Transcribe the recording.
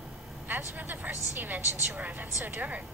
I was one of the first dimensions to arrive on Sojourn.